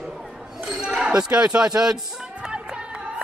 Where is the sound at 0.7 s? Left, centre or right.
Centre.